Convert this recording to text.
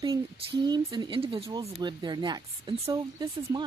Teams and individuals live their next. And so this is mine.